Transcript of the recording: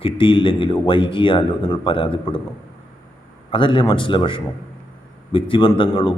കിട്ടിയില്ലെങ്കിലോ വൈകിയാലോ നിങ്ങൾ പരാതിപ്പെടുന്നു. അതല്ലേ മനസ്സിലെ വിഷമം. വ്യക്തിബന്ധങ്ങളും.